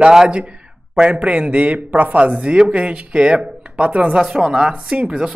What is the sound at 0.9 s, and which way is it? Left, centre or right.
Speech, right.